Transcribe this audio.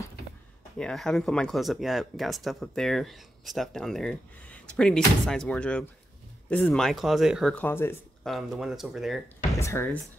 Yeah, I haven't put my clothes up yet. Got stuff up there, stuff down there. It's a pretty decent sized wardrobe. This is my closet. Her closet, the one that's over there, is hers.